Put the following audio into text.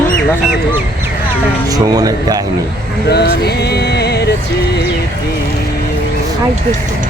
সুমনের কাহিনী। খাইতেছে।